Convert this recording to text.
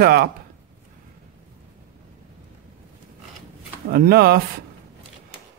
Top enough.